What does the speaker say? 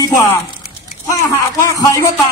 กว่า ถ้าหากว่าใครก็ตาม